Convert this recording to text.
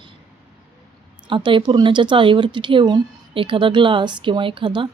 आता हे पुरणाच्या चाळीवरती ठेवून एखादा ग्लास किंवा एखादा.